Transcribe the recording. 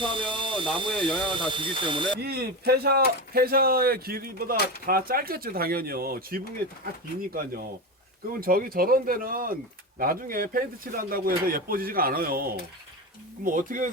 하면 나무에 영향을 다 주기 때문에 이 fascia의 길이보다 다 짧겠죠, 당연히요. 지붕이 다 기니까요. 그럼 저기 저런 데는 나중에 페인트 칠한다고 해서 예뻐지지가 않아요. 그럼 어떻게?